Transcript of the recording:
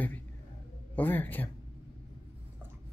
Baby. Over here, Cam.